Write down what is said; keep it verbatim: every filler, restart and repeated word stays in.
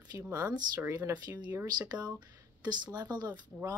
A few months or even a few years ago, this level of raw